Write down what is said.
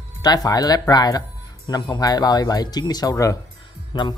Trái phải là left right đó, 502 377 96R.